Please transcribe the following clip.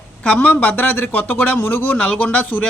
Khammam, Bhadradri Kothagudem, Mulugu, Nalgonda,